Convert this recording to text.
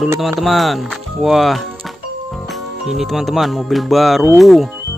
Dulu teman-teman. Wah, ini teman-teman mobil baru.